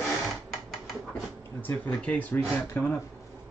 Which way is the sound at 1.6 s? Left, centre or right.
Left.